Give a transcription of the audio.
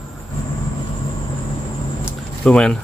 Lumayan.